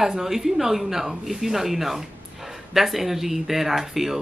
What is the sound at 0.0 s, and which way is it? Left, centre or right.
Speech, centre.